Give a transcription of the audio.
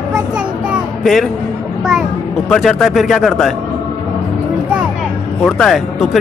ऊपर चलता है। फिर ऊपर चढ़ता है, फिर क्या करता है? उड़ता है। तो फिर।